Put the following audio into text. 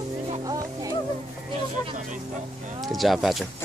Good job, Patrick.